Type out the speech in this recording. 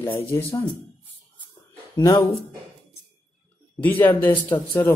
Now these are the structure.